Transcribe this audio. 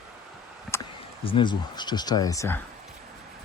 Знизу щищається.